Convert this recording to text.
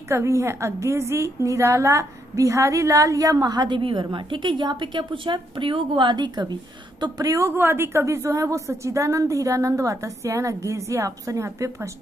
कवि हैं अज्ञेय जी, निराला, बिहारी लाल या महादेवी वर्मा। ठीक है, यहाँ पे क्या पूछा है? प्रयोगवादी कवि। तो प्रयोगवादी कवि जो है वो सच्चिदानंद हीरानंद वात्स्यायन अज्ञेय जी, ऑप्शन यहाँ पे फर्स्ट।